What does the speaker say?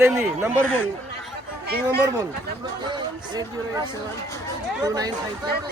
Number बोल, तू number बोल. 80872953.